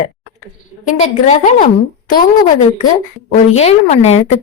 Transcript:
இந்த கிரகணம் தூங்குவதற்கு ஒரு 7 மணி நேரத்துக்கு.